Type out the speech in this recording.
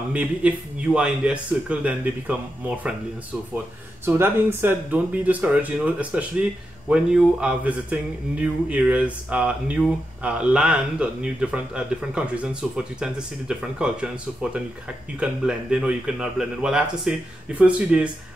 Maybe if you are in their circle, then they become more friendly and so forth. So that being said, don't be discouraged, especially when you are visiting new areas, new land, or new different countries and so forth. You tend to see the different culture and so forth, and you can blend in or you cannot blend in. Well, I have to say, the first few days,